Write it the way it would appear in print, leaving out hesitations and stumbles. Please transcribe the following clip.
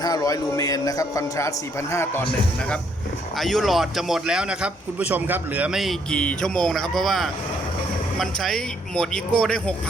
500 ลูเมนนะครับ contrast 4,500 ต่อ1นะครับ อายุหลอดจะหมดแล้วนะครับ คุณผู้ชมครับ เหลือไม่กี่ชั่วโมงนะครับ เพราะว่า มันใช้โหมด eco ได้